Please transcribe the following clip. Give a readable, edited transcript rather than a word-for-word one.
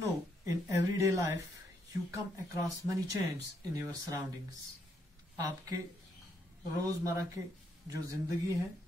No, in everyday life you come across many changes in your surroundings. आपके रोजमर्रा के जो जिंदगी है।